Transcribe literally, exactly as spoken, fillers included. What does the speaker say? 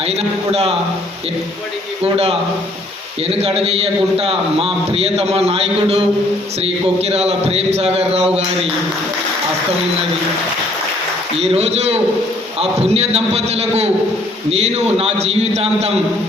అయినా కూడా ఎప్పటికీ కూడా వెనుకడుగేయకుండా మా ప్రియతమ నాయకుడు శ్రీ కొక్కిరాల ప్రేమ్ సాగర్ రావు గారి హస్తమున్నది. ఈరోజు ఆ పుణ్య దంపతులకు నేను నా జీవితాంతం.